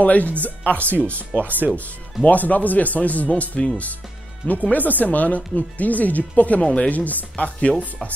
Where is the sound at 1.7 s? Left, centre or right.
Left.